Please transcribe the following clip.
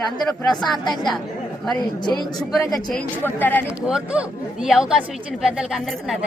అందరూ ప్రశాంతంగా మరి శుభ్రంగా చేయించుకుంటారని కోరుతూ ఈ అవకాశం ఇచ్చిన పెద్దలకి అందరికీ నా.